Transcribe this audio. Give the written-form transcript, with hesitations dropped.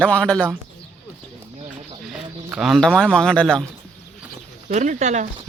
വാങ്ങണ്ടല്ലോ, കണ്ടമാനം വാങ്ങണ്ടല്ലോ. എറിഞ്ഞിട്ടാലോ?